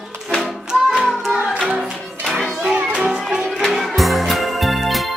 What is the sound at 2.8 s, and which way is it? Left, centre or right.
Music, right.